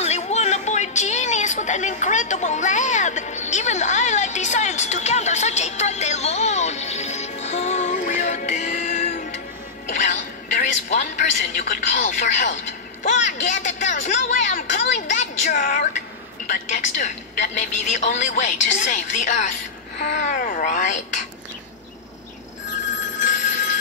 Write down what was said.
Only one boy genius with an incredible lab. Even I lack the science to counter such a threat alone. Oh, we are doomed. Well, there is one person you could call for help. Forget it. There's no way I'm calling that jerk. But Dexter, that may be the only way to save the Earth. All right.